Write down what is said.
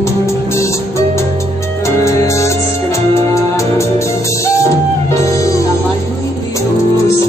Viac krát. Namaľuj.